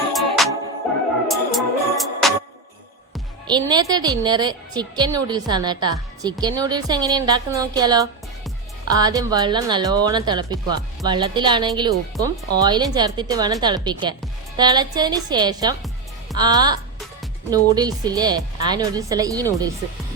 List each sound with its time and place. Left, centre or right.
0.1 s music: centre
3.4 s a woman's voice: centre